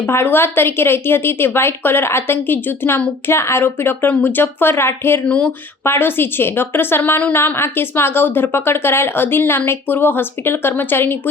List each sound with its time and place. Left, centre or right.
0.0 s a woman's voice: left
5.2 s speech: centre
5.8 s a woman's voice: left